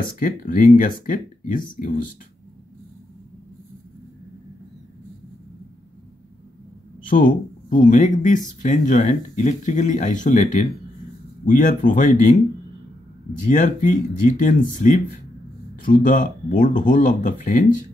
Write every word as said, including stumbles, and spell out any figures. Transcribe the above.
Gasket, ring gasket is used. So to make this flange joint electrically isolated, we are providing G R P G ten sleeve through the bolt hole of the flange.